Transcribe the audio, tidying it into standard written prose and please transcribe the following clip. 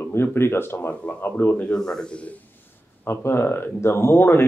மிகப்பெரிய கஷ்டமாக இருக்கலாம். அப்படி ஒரு நிகழ்வு நடக்குது. அப்போ இந்த 3